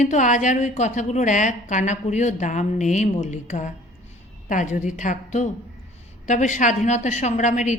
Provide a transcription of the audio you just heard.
কিন্তু আজ আর ওই কথাগুলোর এক কানাকড়িও দাম নেই মল্লিকা। তা যদি থাকতো তবে স্বাধীনতা সংগ্রামের।